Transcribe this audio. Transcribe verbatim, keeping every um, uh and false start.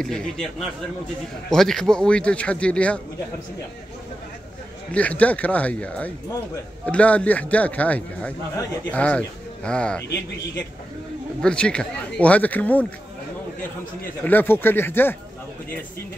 دير اثناش درهم وزيتون. وهذيك بوعويده شحال دير ليها؟ ويده خمسمية. اللي حداك راه هي هاي. لا اللي حداك ها هي هاي. هاي ها ديال بلجيكا. بلجيكا. وهذاك ال mangue؟ ال mangue داير خمسمية. l'avocat اللي حداه؟ l'avocat داير ستين.